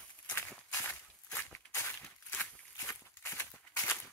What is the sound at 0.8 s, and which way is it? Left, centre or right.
Walk, left.